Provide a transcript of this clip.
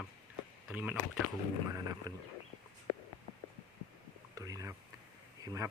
ตอนนี้มันออกจากรูมาแล้วนะครับ ตัวนี้นะครับ เห็นไหมครับ